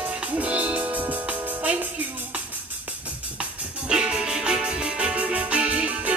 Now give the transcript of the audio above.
Me. Thank you.